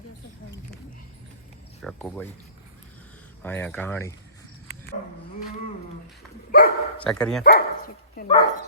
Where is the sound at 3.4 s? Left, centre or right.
Centre.